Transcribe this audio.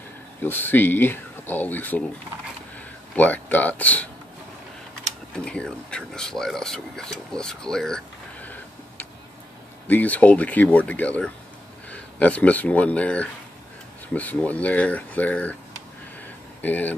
You'll see all these little black dots in here. Let me turn this light off so we get some less glare. These hold the keyboard together. That's missing one there. It's missing one there, there, and